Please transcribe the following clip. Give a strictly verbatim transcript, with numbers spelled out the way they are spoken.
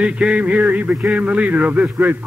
He came here, he became the leader of this great